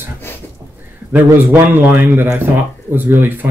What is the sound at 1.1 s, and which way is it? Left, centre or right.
A man's voice, right.